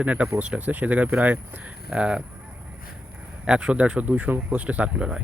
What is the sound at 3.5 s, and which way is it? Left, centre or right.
Speech, centre.